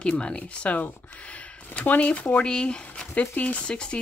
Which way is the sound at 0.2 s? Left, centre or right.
Centre.